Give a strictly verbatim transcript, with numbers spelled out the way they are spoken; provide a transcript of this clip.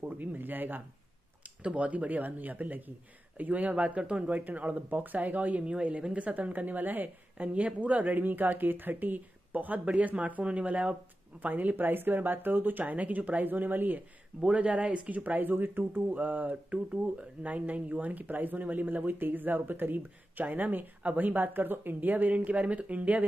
भी मिल जाएगा। तो बहुत ही बढ़िया बात मुझे यहाँ पे लगी। यू आई में बात करता हूँ, Android ten out of the box आएगा और ये M you I eleven के साथ रन करने वाला है। एंड ये है पूरा रेडमी का के थर्टी, बहुत बढ़िया स्मार्टफोन होने वाला है। और फाइनली प्राइस के बारे में बात करूँ तो चाइना की जो प्राइस होने वाली है, बोला जा रहा है इसकी जो प्राइस होगी two two two two nine nine yuan की प्राइस होने वाली है, मतलब वही तेईस हज़ार रुपये करीब चाइना में। अब वहीं बात करता हूँ इंडिया वेरिएंट के बारे में, तो इंडिया।